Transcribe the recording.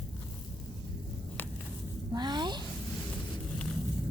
ว้าย